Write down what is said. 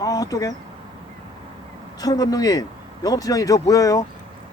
저쪽에. 촬영 감독님, 영업팀장님 저 보여요?